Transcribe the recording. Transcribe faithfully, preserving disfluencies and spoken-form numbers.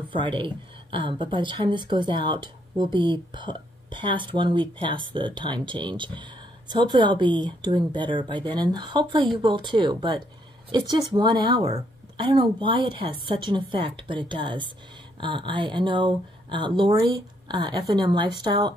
Friday. Um, but by the time this goes out, we'll be past one week past the time change. So hopefully I'll be doing better by then, and hopefully you will too. But it's just one hour. I don't know why it has such an effect, but it does. Uh, I, I know uh, Lori, uh, F and M Lifestyle,